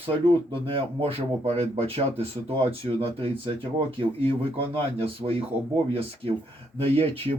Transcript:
Абсолютно не можемо передбачати ситуацію на 30 років, і виконання своїх обов'язків не є чим.